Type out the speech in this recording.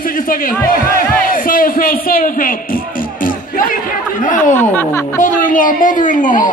Sauerkraut, sauerkraut. No, you can't do that. No. Mother-in-law, mother-in-law.